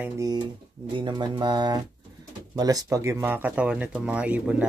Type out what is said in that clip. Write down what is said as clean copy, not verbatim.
Hindi naman malaspag yung mga katawan nitong mga ibon.